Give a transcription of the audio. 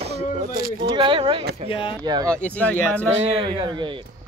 You got it right? Okay. Yeah. Yeah. Okay. It's easy. Yeah, Like my lung area. Yeah, we got it, we got it.